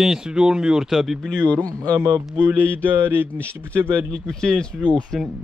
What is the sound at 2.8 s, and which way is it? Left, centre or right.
Speech, right.